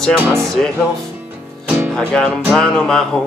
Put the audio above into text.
Tell myself I got a mind on my own.